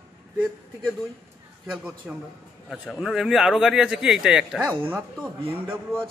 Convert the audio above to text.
1.5 থেকে 2 খেয়াল করছি আমরা। আচ্ছা, ওনার এমনি আরও গাড়ি আছে কি এইটাই একটা? হ্যাঁ, ওনার তো BMW আছে।